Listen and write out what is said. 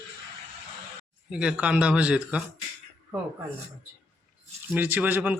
ठीक आहे, कांदा भजी आहेत का? हो, कांदा भजी. मिरची भजी पण.